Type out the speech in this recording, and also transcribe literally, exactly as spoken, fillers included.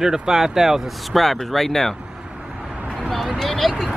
Her to five thousand subscribers right now. You know, and then they could.